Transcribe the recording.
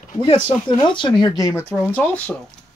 We got something else in here, Game of Thrones also.